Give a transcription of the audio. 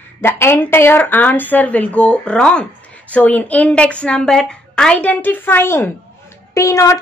The entire answer will go wrong. So in index number, identifying P0